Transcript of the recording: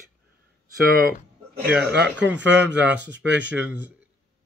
So, yeah, that confirms our suspicions.